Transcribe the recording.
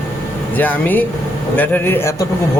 যে আমি ব্যাটারির এতটুকু।